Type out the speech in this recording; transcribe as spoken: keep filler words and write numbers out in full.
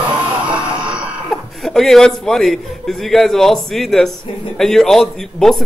Okay, what's funny is you guys have all seen this, and you're all, you, most of